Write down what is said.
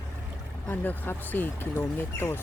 ผ่านเด้อครับ 4 กิโลเมตรต่อ